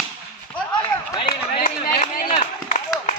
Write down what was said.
Batting.